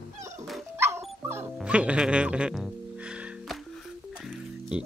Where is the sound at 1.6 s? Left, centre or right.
Centre.